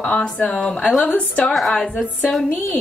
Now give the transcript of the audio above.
Awesome. I love the star eyes. That's so neat.